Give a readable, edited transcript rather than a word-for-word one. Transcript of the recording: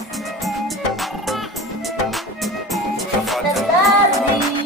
Daddy.